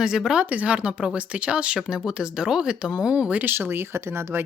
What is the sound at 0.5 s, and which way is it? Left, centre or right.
Speech, right.